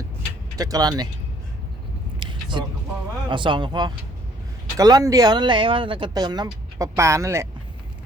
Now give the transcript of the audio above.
จักกะลอนนี่ สองก็พอมั้ง เอาซองก็พอ กะล่อนเดียวนั่นแหละว่าแล้วก็เติมน้ำประปานั่นแหละ